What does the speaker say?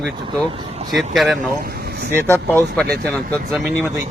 इच्छितो शेतकऱ्यांनो, शेतात पाऊस पडल्याच्या नंतर जमिनीमध्ये.